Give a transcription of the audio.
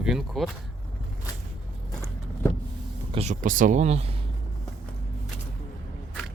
Він код. Покажу по салону.